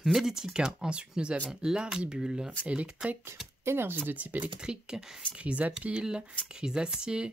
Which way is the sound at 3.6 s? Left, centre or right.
Right.